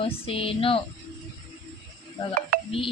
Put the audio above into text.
बसेन. बघा, मी.